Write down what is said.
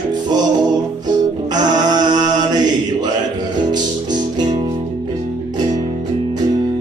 For Annie Lennox.